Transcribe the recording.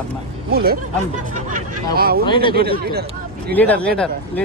ಮೂಲೆ. ಅಂದು leader leader.